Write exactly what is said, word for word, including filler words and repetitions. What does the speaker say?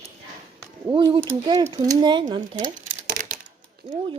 오, 이거 두 개를 줬네, 나한테. 오,